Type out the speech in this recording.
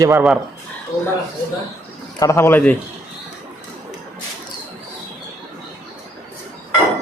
বারবার কাটা চাব লাগে।